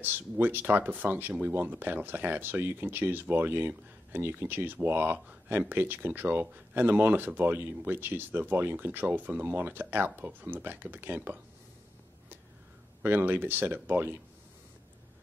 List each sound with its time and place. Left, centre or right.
0.0 s speech: right
13.0 s speech: right